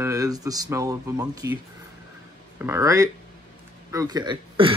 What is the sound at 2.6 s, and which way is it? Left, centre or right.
Speech, centre.